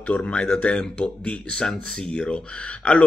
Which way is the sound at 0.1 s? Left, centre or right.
Left.